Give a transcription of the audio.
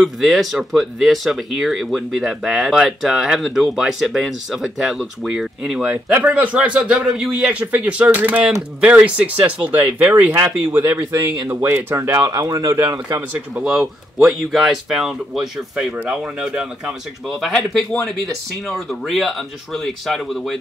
This or put this over here, it wouldn't be that bad. But having the dual bicep bands and stuff like that looks weird. Anyway, that pretty much wraps up WWE Action Figure Surgery, man. Very successful day. Very happy with everything and the way it turned out. I want to know down in the comment section below what you guys found was your favorite. I want to know down in the comment section below. If I had to pick one, it'd be the Cena or the Rhea. I'm just really excited with the way